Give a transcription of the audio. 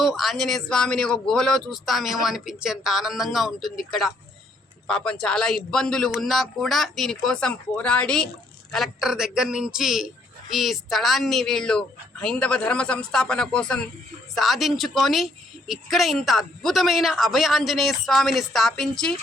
ఆంజనేయ స్వామిని ఒక గుహలో చూస్తామేమో అనిపించేంత ఆనందంగా ఉంటుంది ఇక్కడ. పాపం చాలా ఇబ్బందులు ఉన్నా కూడా దీనికోసం పోరాడి కలెక్టర్ దగ్గర నుంచి ఈ స్థలాన్ని వీళ్ళు హైందవ ధర్మ సంస్థాపన కోసం సాధించుకొని ఇక్కడ ఇంత అద్భుతమైన అభయ ఆంజనేయ స్వామిని స్థాపించి.